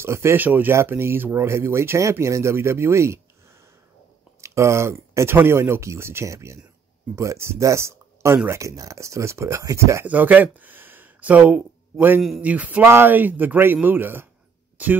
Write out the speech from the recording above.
Official Japanese World Heavyweight Champion in WWE. Antonio Inoki was the champion, but that's unrecognized. Let's put it like that. Okay. So when you fly the Great Muta to